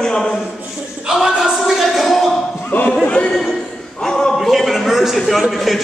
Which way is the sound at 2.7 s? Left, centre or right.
Left.